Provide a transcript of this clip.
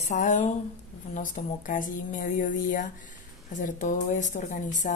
Nos tomó casi medio día hacer todo esto, organizar.